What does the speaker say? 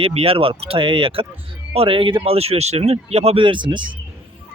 Bir yer var Kuta'ya yakın. Oraya gidip alışverişlerini yapabilirsiniz.